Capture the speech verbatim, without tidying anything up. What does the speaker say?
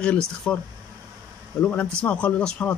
غير الاستغفار؟ قال لهم ألم تسمعوا قول الله سبحانه.